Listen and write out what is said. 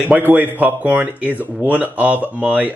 Microwave popcorn is one of my